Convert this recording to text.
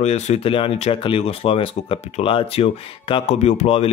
Jer su Italijani čekali jugoslovensku kapitulaciju kako bi uplovili.